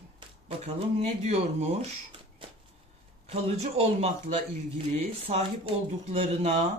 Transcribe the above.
Bakalım ne diyormuş? Kalıcı olmakla ilgili sahip olduklarına.